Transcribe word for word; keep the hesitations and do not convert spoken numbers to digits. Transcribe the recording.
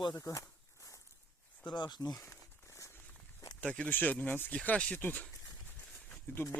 Така страшно. Так, іду ще одну, такі хащі тут. Іду.